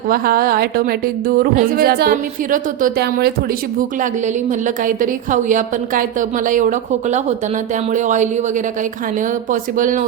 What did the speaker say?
हा ऑटोमॅटिक दूर होऊन जातो. आम्ही फिरत होतो, त्यामुळे थोडीशी भूक लागलेली. म्हणलं काहीतरी खाऊया, पण काय तर मला एवढा खोकला होता ना, त्यामुळे ऑइली वगैरे काही खाणं पॉसिबल नव्हतं.